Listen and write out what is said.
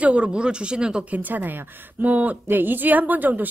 적으로 물을 주시는 거 괜찮아요. 뭐, 네, 2주에 한 번 정도.